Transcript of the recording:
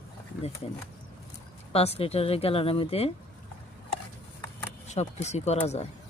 দেখেন 5 লিটারের গ্যালনের মধ্যে সব কিছুই করা যায়।